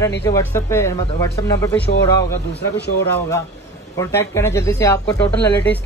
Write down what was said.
नीचे व्हाट्सएप पे, मतलब व्हाट्सएप नंबर पे शो हो रहा होगा, दूसरा भी शो हो रहा होगा, कॉन्टैक्ट करना जल्दी से। आपको टोटल LED।